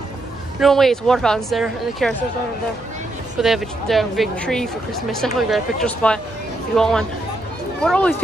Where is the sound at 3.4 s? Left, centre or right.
Centre.